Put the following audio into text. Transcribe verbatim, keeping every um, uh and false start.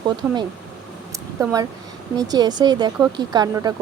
প্রথমেই তোমার নিচে এসেই দেখো কি কাণ্ডটা।